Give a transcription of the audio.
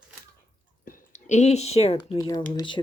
І ще одну яловичину.